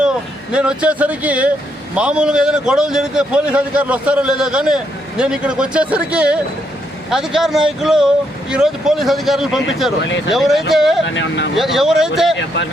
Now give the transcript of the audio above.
నేను వచ్చేసరికి మామూలుగా ఏదైనా గొడవలు జరిగితే పోలీస్ అధికారులు వస్తారో లేదో కానీ నేను ఇక్కడికి వచ్చేసరికి అధికార నాయకులు ఈరోజు పోలీస్ అధికారులు పంపించారు. ఎవరైతే